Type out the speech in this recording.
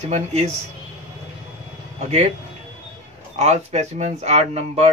Specimen is agate. All specimens are numbered.